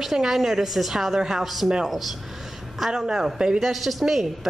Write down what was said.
First thing I notice is how their house smells. I don't know, maybe that's just me, but